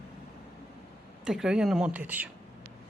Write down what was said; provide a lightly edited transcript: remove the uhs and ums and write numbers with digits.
Tekrar yerine monte edeceğim.